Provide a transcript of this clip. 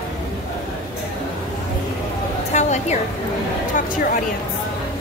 Tala, here, talk to your audience.